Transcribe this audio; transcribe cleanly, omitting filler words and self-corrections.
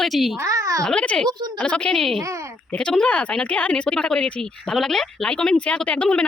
করেছি। ভালো লেগেছে? খুব সুন্দর। তাহলে সব খেয়ে নে। হ্যাঁ। দেখেছো বন্ধুরা, সাইনাজকে আজ নেসপতি মাখা করে দিয়েছি। ভালো লাগলে like, comment, share করতে একদম ভুলবে না।